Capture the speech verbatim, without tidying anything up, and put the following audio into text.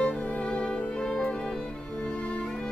(no speech)